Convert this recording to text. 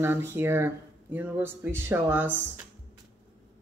On here? Universe, please show us.